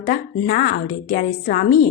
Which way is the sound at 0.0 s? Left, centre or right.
Left.